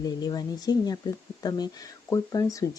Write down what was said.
લઈ લેવાની છે. અહીંયા આપણે તમે કોઈ પણ સૂજી.